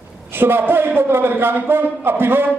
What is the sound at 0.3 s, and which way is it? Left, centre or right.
A man's voice, right.